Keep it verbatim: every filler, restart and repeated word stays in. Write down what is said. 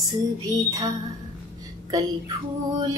भी था कल फूल।